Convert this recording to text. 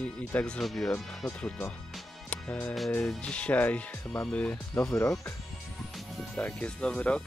I tak zrobiłem. No trudno. Dzisiaj mamy nowy rok. Tak, jest nowy rok.